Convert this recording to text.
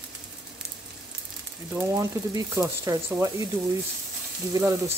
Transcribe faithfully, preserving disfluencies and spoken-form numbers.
You don't want it to be clustered, so what you do is give it a little.